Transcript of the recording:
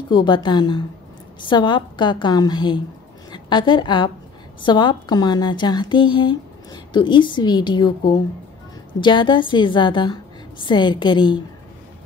को बताना सवाब का काम है। अगर आप सवाब कमाना चाहते हैं तो इस वीडियो को ज़्यादा से ज़्यादा शेयर करें।